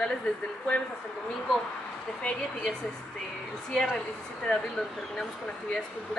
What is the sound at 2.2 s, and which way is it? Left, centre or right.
Speech, left.